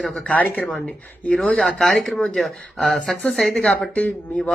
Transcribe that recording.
ఒక కార్యక్రమాన్ని ఈ రోజు ఆ కార్యక్రమం సక్సెస్ అయింది కాబట్టి మీ.